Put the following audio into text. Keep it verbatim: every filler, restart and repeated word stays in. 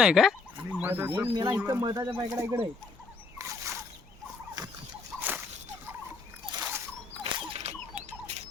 नाही काय? आणि मधाचा मेला इथं मधाच्या पायकडा इकडे.